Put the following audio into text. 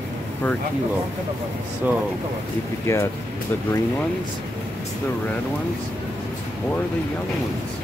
Per kilo. So you could get the green ones, the red ones, or the yellow ones.